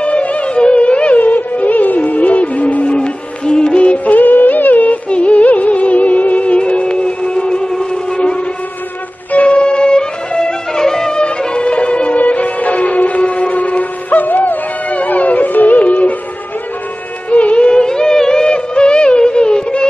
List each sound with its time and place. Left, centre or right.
0.0 s music: left
1.2 s music: left
5.1 s music: left
12.2 s music: left
17.3 s music: left